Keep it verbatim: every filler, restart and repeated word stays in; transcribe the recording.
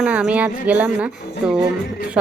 না, আমি আজ গেলাম না। তো।